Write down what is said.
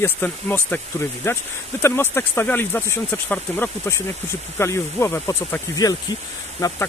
Jest ten mostek, który widać. Gdy ten mostek stawiali w 2004 roku, to się niektórzy pukali w głowę, po co taki wielki nad tak